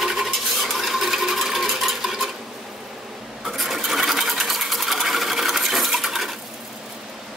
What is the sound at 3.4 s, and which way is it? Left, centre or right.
Sewing machine, centre.